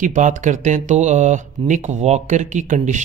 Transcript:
की बात करते हैं तो निक वॉकर की कंडीशन।